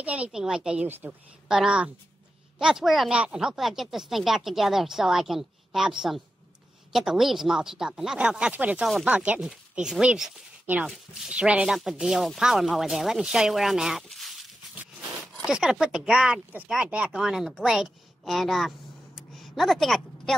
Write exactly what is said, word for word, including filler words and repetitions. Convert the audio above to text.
Anything like they used to. But uh, that's where I'm at, and hopefully I get this thing back together so I can have some, get the leaves mulched up. And that's, well, that's what it's all about, getting these leaves, you know, shredded up with the old power mower there. Let me show you where I'm at. Just gotta put the guard, this guard back on and the blade. And uh, another thing I failed